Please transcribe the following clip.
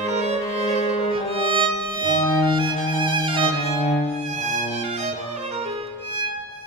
(no speech)